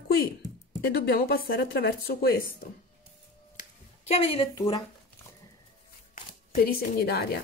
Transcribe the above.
Qui e dobbiamo passare attraverso questo. Chiave di lettura per i segni d'aria.